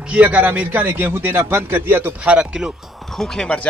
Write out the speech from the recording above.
कि अगर अमेरिका ने गेहूं देना बंद कर दिया तो भारत के लोग भूखे मर जाए।